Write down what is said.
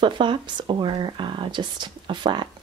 Flip-flops or just a flat.